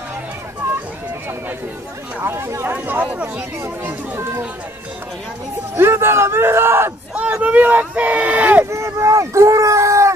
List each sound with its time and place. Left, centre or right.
2.1 s speech: right
2.6 s speech: right
5.8 s speech: right
7.4 s speech: right
8.6 s a sound: right